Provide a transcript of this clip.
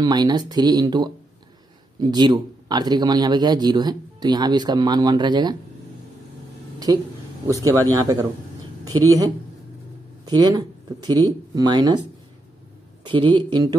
Minus 3 into 0, R3 का मान यहाँ पे क्या है, 0 है, तो यहाँ भी इसका मान 1 रह जाएगा, ठीक। उसके बाद यहाँ पे करो 3 है, 3 है ना, तो 3 माइनस 3 इंटू।